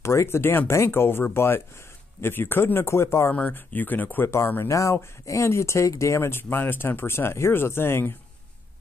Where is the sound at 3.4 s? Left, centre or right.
Left.